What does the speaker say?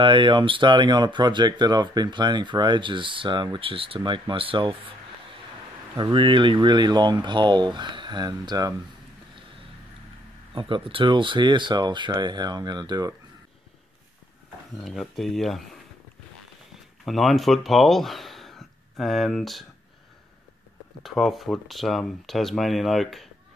Today I'm starting on a project that I've been planning for ages, which is to make myself a really, really long pole. And I've got the tools here, so I'll show you how I'm going to do it. I've got the a 9-foot pole and a 12-foot Tasmanian oak.